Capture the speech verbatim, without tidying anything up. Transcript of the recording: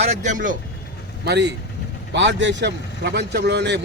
సారథ్యంలో మరి భారతదేశం ప్రపంచంలోనే.